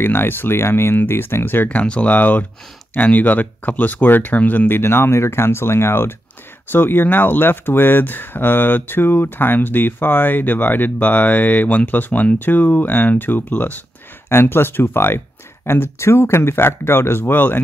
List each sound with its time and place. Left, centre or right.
0.0 s speech: left